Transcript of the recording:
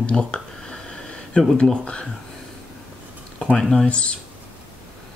It would look quite nice.